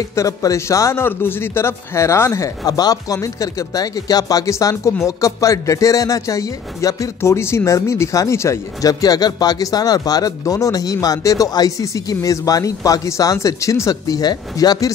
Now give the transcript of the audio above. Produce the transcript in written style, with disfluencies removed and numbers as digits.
एक तरफ परेशान और दूसरी तरफ हैरान है। अब आप कमेंट करके बताएं कि क्या पाकिस्तान को मौक़िफ़ पर डटे रहना चाहिए या फिर थोड़ी सी नरमी दिखानी चाहिए। जबकि अगर पाकिस्तान और भारत दोनों नहीं मानते तो आईसीसी की मेजबानी पाकिस्तान से छिन सकती है या फिर।